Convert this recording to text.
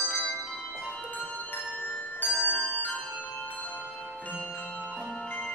(no speech)